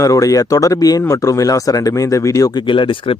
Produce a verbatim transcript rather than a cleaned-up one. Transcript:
அவருடைய தொடர்பு எண் மற்றும் விலாசம் ரெண்டுமே இந்த வீடியோக்கு கீழே டிஸ்கிரிப்ஷன்.